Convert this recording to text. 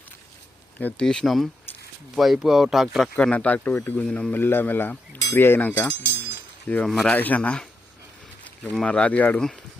ఇక తీసినాం pipe. Tractor అక్కడ ట్రాక్టర్ పెట్టి గుంజినాం మెల్ల మెల్ల ఫ్రీ అయినాక. ఇక మా రాజేష్ అన్న, ఇక మా రాజుగాడు.